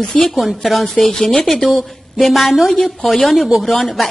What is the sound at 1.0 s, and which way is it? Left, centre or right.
A woman's voice, centre.